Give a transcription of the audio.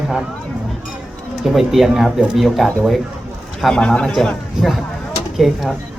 ครับ จะไปเตียงนะครับ เดี๋ยวมีโอกาสเดี๋ยวไว้ พามาม่ามาแจก โอเคครับ